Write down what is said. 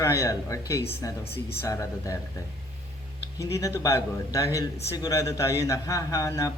Trial or case na to si Sara Duterte. Hindi na to bago dahil sigurado tayo na hahanap.